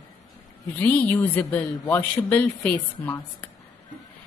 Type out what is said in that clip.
Reusable, washable face mask.